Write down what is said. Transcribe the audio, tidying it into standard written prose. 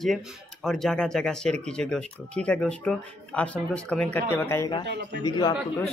और ज़्यादा से ज़्यादा शेयर कीजिए दोस्तों। ठीक है दोस्तों, आप सब दोस्त कमेंट करके बताइएगा वीडियो आपको दोस्त।